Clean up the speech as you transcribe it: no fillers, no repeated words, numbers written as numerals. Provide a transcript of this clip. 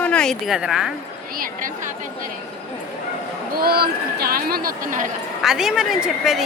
అయింది కదరా. ఎంట్రన్స్ ఆపేస్తారు. చాలా మంది వస్తున్నారు. అదే మరి నేను చెప్పేది.